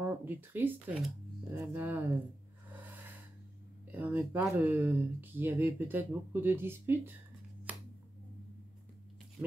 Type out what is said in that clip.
Du triste, là, on me parle qu'il y avait peut-être beaucoup de disputes.